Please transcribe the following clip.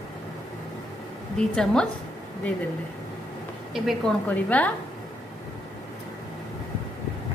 2 ଚାମଚ ଦେଇଦେଲେ। ଏବେ କ'ଣ କରିବା?